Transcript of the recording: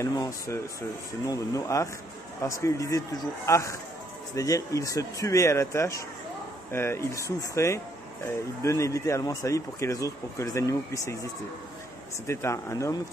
Ce nom de Noach, parce qu'il disait toujours Ach, c'est-à-dire il se tuait à la tâche, il souffrait, il donnait littéralement sa vie pour que les autres, pour que les animaux puissent exister. C'était un homme.